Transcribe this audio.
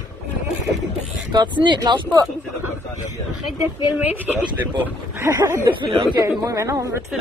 Continue, lâche pas. Arrête de filmer. Lâche-les pas. Arrête de filmer, moi, mais non, on veut te filmer.